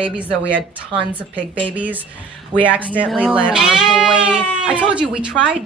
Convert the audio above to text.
Babies, though, we had tons of pig babies. We accidentally let our boy, I told you we tried.